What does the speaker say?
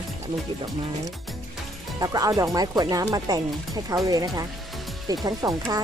มุมเก็บดอกไม้ เราก็เอาดอกไม้ขวดน้ำมาแต่งให้เขาเลยนะคะ ติดทั้งสองข้าง